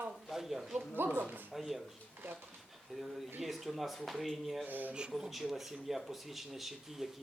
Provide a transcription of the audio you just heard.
А як же? В обробці. А як же? Дякую. Є у нас в Україні, не отримала сім'я посвідчення ще ті, які